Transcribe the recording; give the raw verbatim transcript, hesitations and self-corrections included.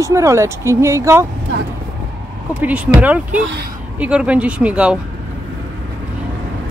Kupiliśmy roleczki, nie Igo? Tak. Kupiliśmy rolki. Igor będzie śmigał.